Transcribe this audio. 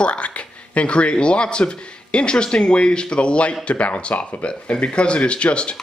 Crack and create lots of interesting ways for the light to bounce off of it. And because it is just